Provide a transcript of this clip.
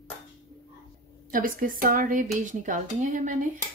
अब इसके सारे बीज निकाल दिए हैं मैंने।